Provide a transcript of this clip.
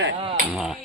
Nah.